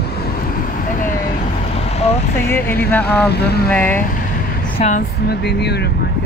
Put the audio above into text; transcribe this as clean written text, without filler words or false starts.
Evet, oltayı elime aldım ve şansımı deniyorum.